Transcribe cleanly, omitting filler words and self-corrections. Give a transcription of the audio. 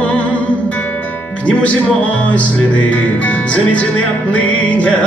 К нему зимой следы заметены отныне.